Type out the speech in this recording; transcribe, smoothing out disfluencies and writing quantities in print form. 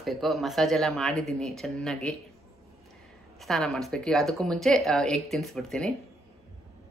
ಬೇಕು. ಮಸಾಜ್ ಎಲ್ಲ ಮಾಡಿದ್ದೀನಿ ಚೆನ್ನಾಗಿ. ಸ್ನಾನ ಮಾಡಿಸ್ಬೇಕು. ಅದಕ್ಕೂ ಮುಂಚೆ ಎಗ್ ತಿನ್ನಿಸ್ಬಿಡ್ತೀನಿ.